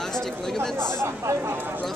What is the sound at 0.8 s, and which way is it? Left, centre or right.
Speech, right.